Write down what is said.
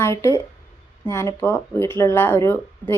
ആയിട്ട് ഞാനിപ്പോൾ വീട്ടിലുള്ള ഒരു ഇത്.